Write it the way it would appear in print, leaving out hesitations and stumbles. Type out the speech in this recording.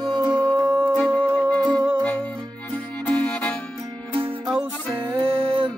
Ausente.